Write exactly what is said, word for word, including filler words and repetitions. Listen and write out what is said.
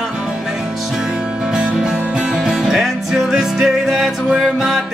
On Main Street. And till this day, that's where my